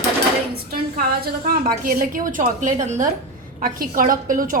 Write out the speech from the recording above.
અત્યારે ઇન્સ્ટન્ટ ખાવા છે તો ખાવા, બાકી એટલે કેવું ચોકલેટ અંદર આખી કડક પેલું.